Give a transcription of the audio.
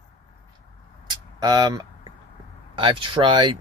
I've tried.